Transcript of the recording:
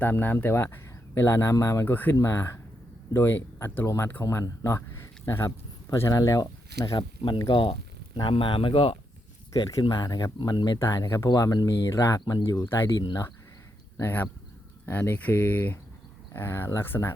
ตามน้ำแต่ว่าเวลาน้ำมามันก็ขึ้นมา โดยอัตโนมัติของมันเนาะนะครับ เพราะฉะนั้นแล้วนะครับ มันก็น้ำมามันก็ เกิดขึ้นมานะครับ มันไม่ตายนะครับ เพราะว่ามันมีรากมันอยู่ใต้ดินเนาะ นะครับ อันนี้คือ ลักษณะ